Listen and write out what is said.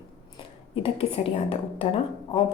ಇದಕ್ಕೆ ಸರಿಯಾದ ಉತ್ತರ.